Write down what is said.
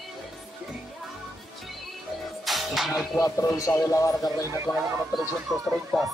Final 4, Isabela Vargas Reina con el número 330.